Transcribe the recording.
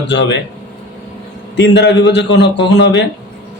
হবে। 3 দ্বারা বিভাজ্য কখন হবে?